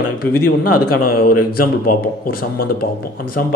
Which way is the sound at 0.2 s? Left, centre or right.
Left.